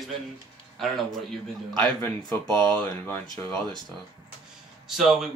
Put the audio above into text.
He's been, I don't know what you've been doing. I've been football and a bunch of other stuff. So